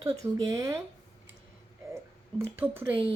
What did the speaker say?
모터 2개, 모터 프레임.